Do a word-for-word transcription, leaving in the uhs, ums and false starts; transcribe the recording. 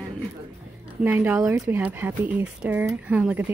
nine dollars, we have Happy Easter. Look at the